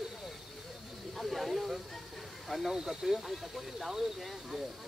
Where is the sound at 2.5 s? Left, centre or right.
Centre.